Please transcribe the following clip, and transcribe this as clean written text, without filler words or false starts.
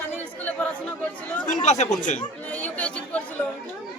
স্কুলে পড়াশোনা করছিল। কোন ক্লাসে পড়ছে? ইউকেজি করছিল।